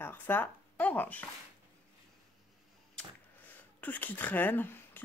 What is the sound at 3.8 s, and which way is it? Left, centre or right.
Speech, left.